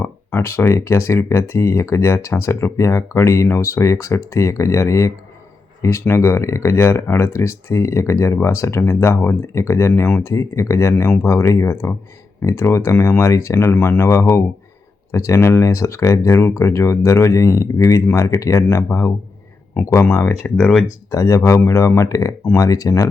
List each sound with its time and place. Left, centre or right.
0.0 s speech: left
20.6 s speech: centre
21.1 s speech: left